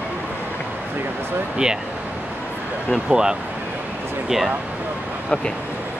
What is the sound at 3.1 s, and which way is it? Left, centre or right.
Speech, centre.